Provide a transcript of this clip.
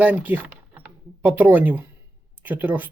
Маленьких патронів 400.